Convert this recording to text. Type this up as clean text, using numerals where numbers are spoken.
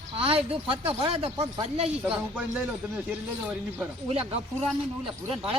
હા, એ તું ફરતો ભરે તો પગ ભાજી લઈ. તમે ઉપાડીને લઈ લો, તમે શેરી લઈ લો, વળી નહીં ફરો. ઓલા ગફુરાને ને ઓલા ભૂરાને ભાડે.